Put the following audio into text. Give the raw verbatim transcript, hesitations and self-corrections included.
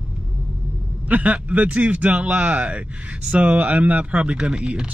The teeth don't lie. So I'm not probably gonna eat.